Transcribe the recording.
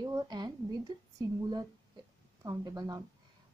और an with singular countable noun.